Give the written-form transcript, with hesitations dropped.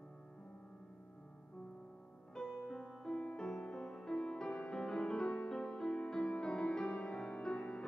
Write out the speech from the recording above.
(no speech)